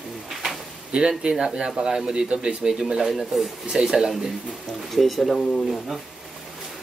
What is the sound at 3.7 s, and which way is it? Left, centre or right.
Speech, right.